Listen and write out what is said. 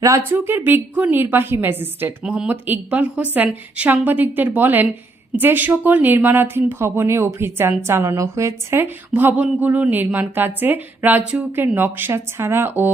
রাজউকের বিজ্ঞ নির্বাহী ম্যাজিস্ট্রেট মোহাম্মদ ইকবাল হোসেন সাংবাদিকদের বলেন, যে সকল নির্মাণাধীন ভবনে অভিযান চালানো হয়েছে, ভবনগুলো নির্মাণ কাজে রাজউকের নকশা ছাড়া ও